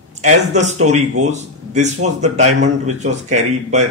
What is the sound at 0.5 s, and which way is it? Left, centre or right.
A man's voice, right.